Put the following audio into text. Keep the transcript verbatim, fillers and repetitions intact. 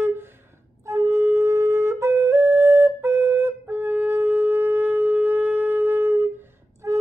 (no speech)